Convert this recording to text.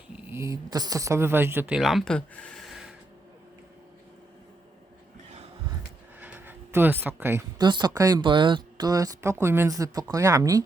I dostosowywać do tej lampy. Tu jest ok. Tu jest ok, bo tu jest pokój między pokojami.